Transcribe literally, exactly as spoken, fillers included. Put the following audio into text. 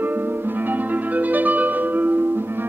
(no speech)